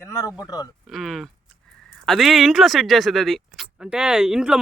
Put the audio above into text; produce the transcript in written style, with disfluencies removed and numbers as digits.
చిన్న రుబ్బుట్రోలు. అది ఇంట్లో సెట్ చేసేది. అది అంటే ఇంట్లో.